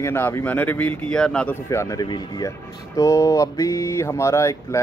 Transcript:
ना अभी मैंने रिवील किया ना तो सुफियान ने रिवील किया। तो अभी हमारा एक प्लान।